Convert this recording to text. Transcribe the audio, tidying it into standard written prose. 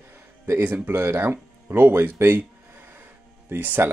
that isn't blurred out will always be the Selle.